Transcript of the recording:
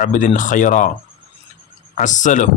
അബ്ദിൻ ഖൈറ അസ്സലഹു.